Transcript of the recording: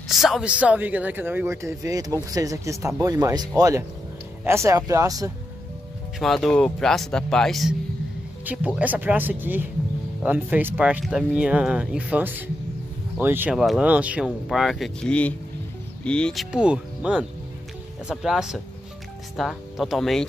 Salve, salve, galera do canal Igor TV, tudo bom com vocês aqui? Está bom demais. Olha, essa é a praça chamada Praça da Paz. Tipo, essa praça aqui, ela me fez parte da minha infância, onde tinha balanço, tinha um parque aqui. E tipo, mano, essa praça está totalmente